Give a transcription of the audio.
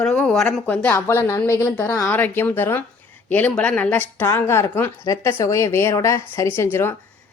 உடம்புக்கு வந்து அவ்வளோ நன்மைகளும் தரும், ஆரோக்கியமும் தரும். எலும்பெல்லாம் நல்லா ஸ்ட்ராங்காக இருக்கும். இரத்த சோகையை வேரோட சரி செஞ்சிடும்.